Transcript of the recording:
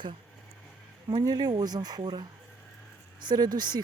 Моніліоз амфора. Серед усіх.